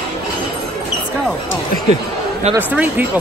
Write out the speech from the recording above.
Let's go. Oh. Now there's three people.